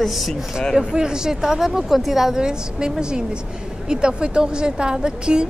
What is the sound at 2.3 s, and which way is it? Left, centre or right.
Speech, centre.